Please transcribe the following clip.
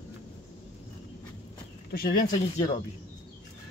Tu się więcej nic nie robi.